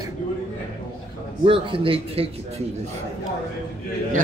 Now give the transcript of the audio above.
Where can they take it to this year?